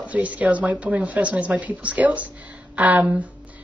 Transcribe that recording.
Three skills. Probably my first one is my people skills.